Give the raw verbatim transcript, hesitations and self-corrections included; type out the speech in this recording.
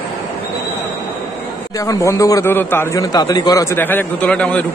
এখন বন্ধ করে দেবো, তো তার জন্য তাড়াতাড়ি করা হচ্ছে। দেখা যাক দোতলাটা আমাদের।